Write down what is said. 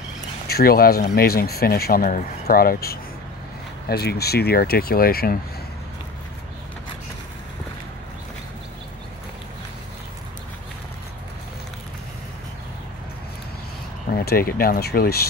Treal has an amazing finish on their products. As you can see, the articulation. We're going to take it down this really